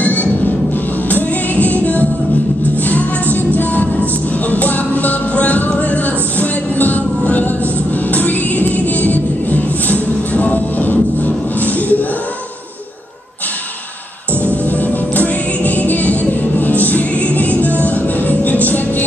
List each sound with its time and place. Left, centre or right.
0.0 s music: left
14.4 s music: left